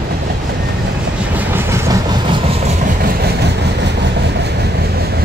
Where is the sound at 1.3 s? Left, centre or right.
Centre.